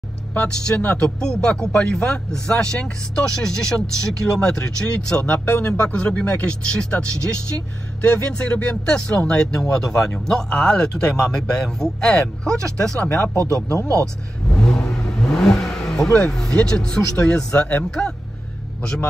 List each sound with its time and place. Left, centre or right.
0.3 s speech: centre
13.4 s speech: right
14.5 s speech: centre